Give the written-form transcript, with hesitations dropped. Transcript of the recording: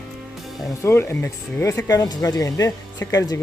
다이나솔 MX 색깔은 두 가지가 있는데 색깔은 지금.